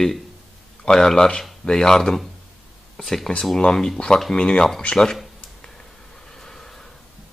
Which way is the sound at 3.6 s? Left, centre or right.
Centre.